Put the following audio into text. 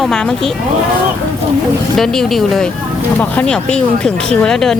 มาเมื่อกี้ เดินดิวๆเลยเขาบอกข้าวเหนียวปิ้งถึงคิวแล้วเดิน